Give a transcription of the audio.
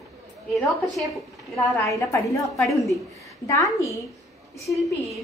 ఏదో ఒక షేపు ఇలా రాయిలా పడి ఉంది. దాన్ని శిల్పి.